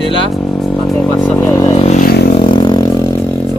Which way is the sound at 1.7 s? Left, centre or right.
Left.